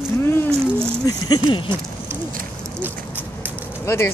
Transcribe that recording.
Well, there's